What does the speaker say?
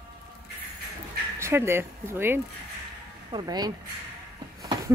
شحال داير؟ زوين. 40.